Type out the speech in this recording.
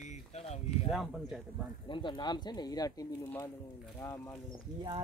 ગ્રામ પંચાયતે બાંધે. એમ તો નામ છે ને હીરા ટીંબીનું માંડણું ને રામ માંડણું. ઈ આ.